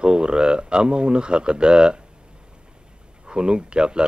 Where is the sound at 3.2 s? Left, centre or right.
Right.